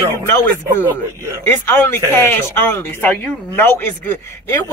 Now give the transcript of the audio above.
You know it's good. Yeah. It's only cash only. So you know it's good. It